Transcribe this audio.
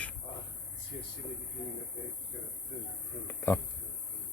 Ah, sesimi bir dinle belki kere tın tın. Tamam.